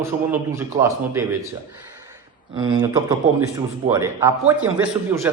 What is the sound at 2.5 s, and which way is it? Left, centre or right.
A man's voice, centre.